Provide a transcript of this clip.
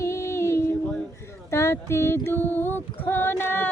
তাতে দুঃখ।